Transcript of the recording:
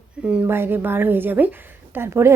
বাইরে বার হয়ে যাবে। তারপরে।